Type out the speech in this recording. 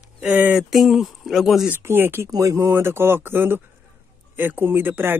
Tem algumas espinhas aqui que meu irmão anda colocando. É comida para